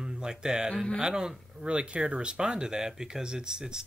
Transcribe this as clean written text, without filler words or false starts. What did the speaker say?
Like that. And I don't really care to respond to that because it's